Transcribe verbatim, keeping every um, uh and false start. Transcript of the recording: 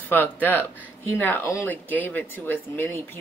Fucked up. He not only gave it to as many people.